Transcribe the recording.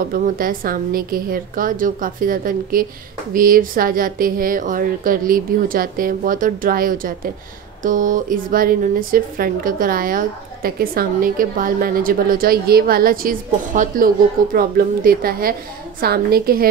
Problem होता है सामने के हेयर का, जो काफ़ी ज़्यादा इनके वेव्स आ जाते हैं और कर्ली भी हो जाते हैं बहुत और ड्राई हो जाते हैं। तो इस बार इन्होंने सिर्फ फ्रंट का कराया ताकि सामने के बाल मैनेजेबल हो जाए। ये वाला चीज़ बहुत लोगों को प्रॉब्लम देता है, सामने के हेयर।